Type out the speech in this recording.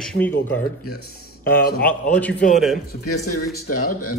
Smeagol card. Yes. I'll let you fill it in. So PSA reached out and